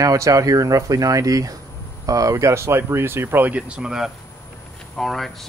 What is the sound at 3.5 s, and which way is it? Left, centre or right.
A man's voice, centre.